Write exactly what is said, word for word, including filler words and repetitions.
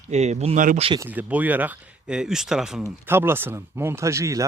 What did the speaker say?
E, bunları bu şekilde boyayarak e, üst tarafının tablasının montajıyla.